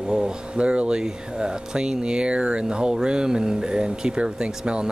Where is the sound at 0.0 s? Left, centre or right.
Right.